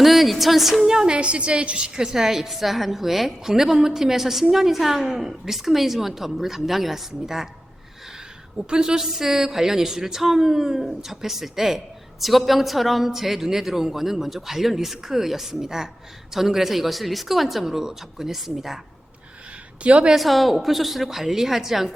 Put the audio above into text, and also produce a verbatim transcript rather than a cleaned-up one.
저는 이천십 년에 씨제이 주식회사에 입사한 후에 국내 법무팀에서 십 년 이상 risk management 업무를 담당해왔습니다. 오픈소스 관련 이슈를 처음 접했을 때 직업병처럼 제 눈에 들어온 거는 먼저 관련 리스크였습니다. 저는 그래서 이것을 리스크 관점으로 접근했습니다. 기업에서 오픈소스를 관리하지 않고